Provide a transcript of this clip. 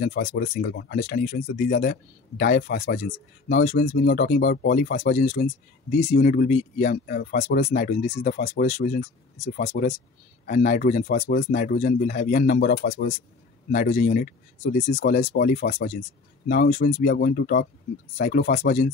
Phosphorus single bond. Understanding, students? So these are the diphosphazenes. Now students, when you are talking about polyphosphazenes, students, this unit will be phosphorus nitrogen. This is the phosphorus, students. This is phosphorus and nitrogen. Phosphorus nitrogen will have n number of phosphorus nitrogen unit. So this is called as polyphosphazenes. Now students, we are going to talk cyclophosphazenes.